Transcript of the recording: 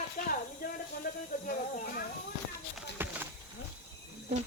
అక్క, నిజమంటే కొండకొనికి వచ్చినావు అక్క.